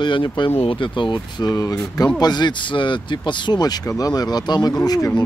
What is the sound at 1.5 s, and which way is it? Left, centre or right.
Speech, left.